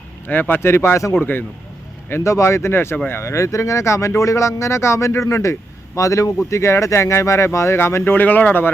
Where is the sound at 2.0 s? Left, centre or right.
Left.